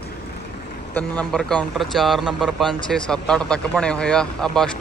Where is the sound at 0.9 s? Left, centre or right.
Centre.